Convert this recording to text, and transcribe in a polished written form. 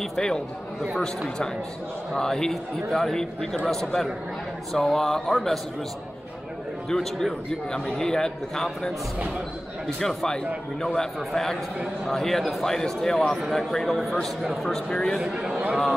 He failed the first three times. He thought he could wrestle better. So our message was, do what you do. I mean, he had the confidence. He's going to fight. We know that for a fact. He had to fight his tail off in that cradle the first period.